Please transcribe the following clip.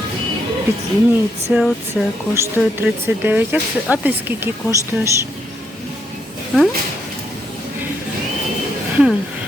Ні, це оце коштує 39. А ти скільки коштуєш? М?